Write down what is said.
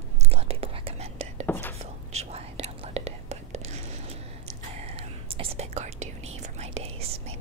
A lot of people recommend it, Fleeful, which is why I downloaded it, but it's a bit cartoony for my taste. Maybe.